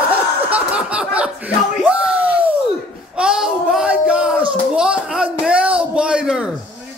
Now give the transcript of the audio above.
Woo! Oh my gosh, what a nail biter!